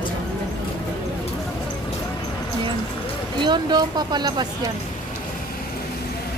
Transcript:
Yan. Yun doon papalabas yan.